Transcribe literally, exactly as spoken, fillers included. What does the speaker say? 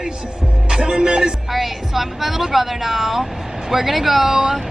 All right, so I'm with my little brother now. We're gonna go.